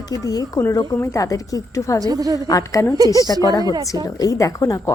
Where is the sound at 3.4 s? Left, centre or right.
Left.